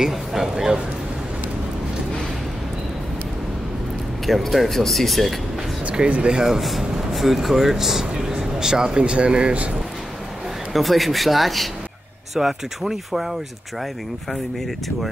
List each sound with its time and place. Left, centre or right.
0.0 s speech: centre
4.3 s speech: centre
5.9 s speech: right
6.4 s speech: centre; by 9.7 s right
10.7 s speech: centre